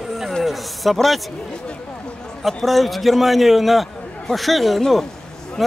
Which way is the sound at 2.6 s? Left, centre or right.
Centre.